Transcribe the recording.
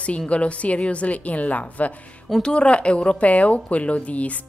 Singolo Seriously in Love. Un tour europeo, quello di